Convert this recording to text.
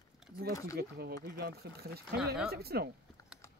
بو پوش پوش پوش خدش. خیلی بتنو.